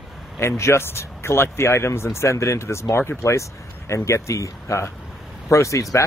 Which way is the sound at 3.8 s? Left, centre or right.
Left.